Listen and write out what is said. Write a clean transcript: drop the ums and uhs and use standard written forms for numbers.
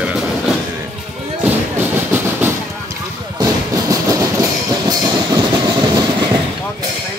Sini.